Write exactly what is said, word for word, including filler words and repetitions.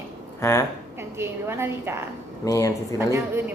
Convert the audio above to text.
ฮะ กางเกงหรือว่านาฬิกา แมนสิซื้อนาฬิ อย่างอื่นนี่